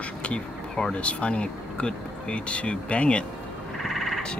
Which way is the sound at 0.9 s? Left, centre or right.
Left.